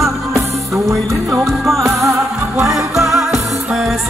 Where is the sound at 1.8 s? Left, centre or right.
Right.